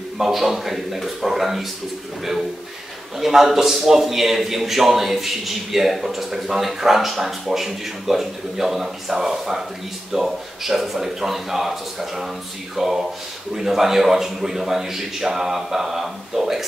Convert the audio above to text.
Małżonka jednego z programistów, który był no niemal dosłownie więziony w siedzibie podczas tak zwanych crunch times po 80 godzin tygodniowo, napisała otwarty list do szefów Electronic Arts, oskarżając ich o rujnowanie rodzin, rujnowanie życia, do